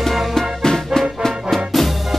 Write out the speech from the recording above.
(no speech)